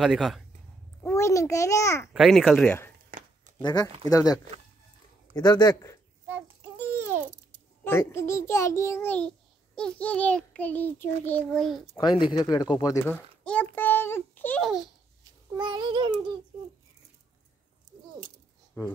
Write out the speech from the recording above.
दिखा। वो निकला। कहीं निकल रहा है? देखा, इधर देख, इधर देख। लकड़ी चली गई, लकड़ी चली गई। कहीं दिख रहा पेड़ के ऊपर? देखा। ये पेड़ की मारी।